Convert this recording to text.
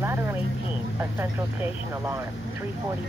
Ladder 18, a central station alarm, 340.